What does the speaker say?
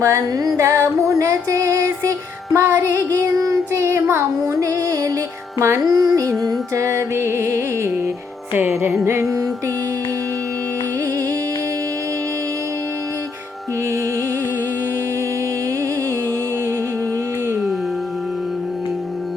వందమున చేసి మరిగించి మమునేలి మన్నించవే శరణంటి.